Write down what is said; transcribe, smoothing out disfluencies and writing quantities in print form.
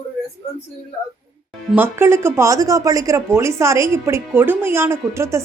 மக்களுக்கு பாதுகாப்பு அளிக்கிற போலீசாரே இப்படி கொடுமையான குற்றத்தை.